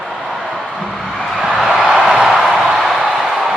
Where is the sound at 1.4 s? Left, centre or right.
Centre.